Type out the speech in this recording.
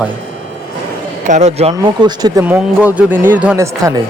হয়। কারো জন্মকুষ্ঠিতে মঙ্গল যদি নির্ধন স্থানে।